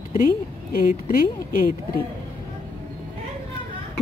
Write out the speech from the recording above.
38383.